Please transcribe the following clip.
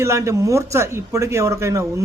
ఇలాంటి మూర్ఛ ఇప్పటికీ ఎవరికైనా.